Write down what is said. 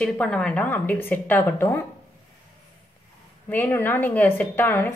சில் பண்ண வேண்டாம், அப்படியே செட் ஆகட்டும். வேணும்னா நீங்கள் செட் ஆனோடனே.